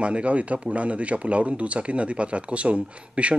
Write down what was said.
मानेगाव इथं पूर्णा नदीच्या पुलावरून दुचाकी नदीपात्रात कोसळून भीषण.